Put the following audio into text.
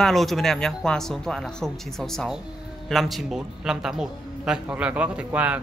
Alo cho bên em nhé, qua số điện thoại là 0966 594 581. Đây, hoặc là các bác có thể qua.